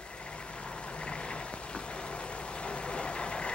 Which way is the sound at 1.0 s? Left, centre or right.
Left.